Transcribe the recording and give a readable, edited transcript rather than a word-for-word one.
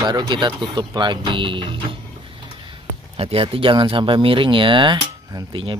Baru kita tutup lagi. Hati-hati jangan sampai miring ya, nantinya.